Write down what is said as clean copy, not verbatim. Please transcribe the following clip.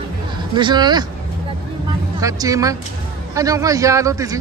Nixi nani? Kachima. A ña kua yaa lu titsi.